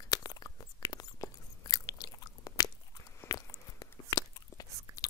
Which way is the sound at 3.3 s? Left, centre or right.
Left.